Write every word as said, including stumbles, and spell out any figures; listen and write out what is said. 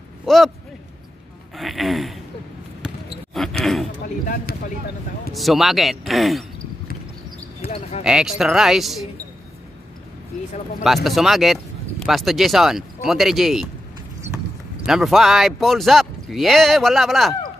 Whoop. Palitan, sa palitan ng tao. Sumagit. Extra rice. Pass to Sumagit. Pass to Jason. Monterey. Number five pulls up. Yeah, wala, wala.